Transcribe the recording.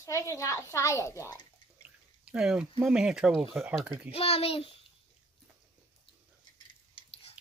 Church is not try it yet. Yeah, Mommy had trouble with hard cookies. Mommy.